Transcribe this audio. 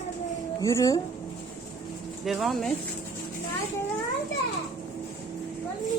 Yürü. Devam et. Nerede nerede?